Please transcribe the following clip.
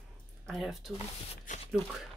I have to look.